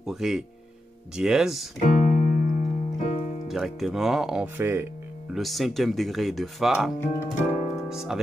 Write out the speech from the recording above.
Ré dièse. Directement, on fait le cinquième degré de Fa avec